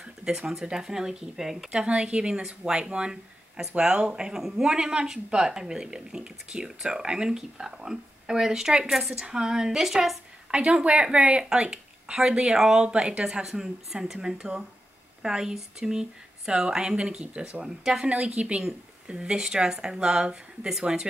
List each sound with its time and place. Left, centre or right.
0.0 s speech: centre
1.7 s speech: right
10.5 s speech: right
18.0 s speech: right